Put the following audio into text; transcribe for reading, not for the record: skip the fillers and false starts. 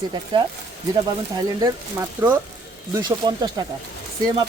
Set একটা, যেটা পাবেন থাইল্যান্ডের মাত্র 250 টাকা। সেম।